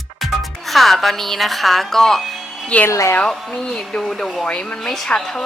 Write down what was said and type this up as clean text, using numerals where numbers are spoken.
ค่ะตอนนี้นะคะก็เย็นแล้วนี่ดู The Voice มันไม่ชัดเท่า